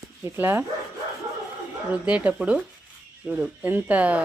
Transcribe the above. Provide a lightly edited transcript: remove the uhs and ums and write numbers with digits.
ఇట్లా రుద్దేటప్పుడు చూడు ఎంత.